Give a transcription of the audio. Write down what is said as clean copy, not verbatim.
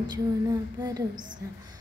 जो ना भरोसा।